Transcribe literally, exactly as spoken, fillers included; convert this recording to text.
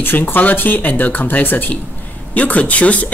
Between quality and complexity. You could choose.